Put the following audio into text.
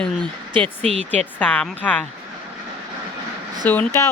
17473 ค่ะ 09